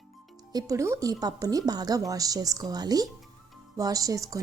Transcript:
ఇప్పుడు ఈ పప్పుని బాగా వాష్ చేసుకోవాలి. వాష్ చేసుకొని